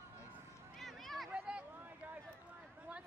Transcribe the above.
Nice. Stay with it. Who wants